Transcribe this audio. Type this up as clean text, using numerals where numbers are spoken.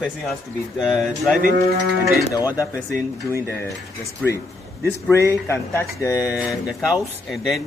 Person has to be driving and then the other person doing the spray. This spray can touch the cows and then